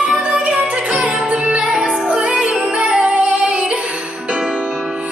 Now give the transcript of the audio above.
Never get to clean up the mess we made.